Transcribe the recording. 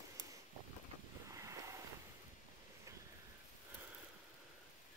(no speech)